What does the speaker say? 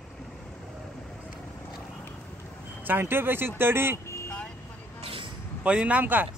Scientific तरी परिणाम काय?